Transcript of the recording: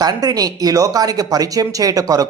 తండ్రిని ఈ లోకానికి పరిచయం చేయుట కొరకు.